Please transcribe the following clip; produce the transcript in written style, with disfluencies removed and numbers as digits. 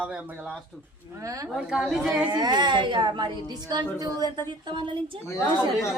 50 అమ్మ లాస్ట్. ఇక మరి డిస్కౌంట్ ఎంత తీస్తాం అన్న నుంచి?